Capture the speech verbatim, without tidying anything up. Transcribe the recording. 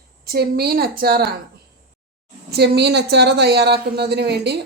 ചെമ്മീൻ അച്ചാറാണ്. ചെമ്മീൻ അച്ചാർ തയ്യാറാക്കുന്നതിന് വേണ്ടി.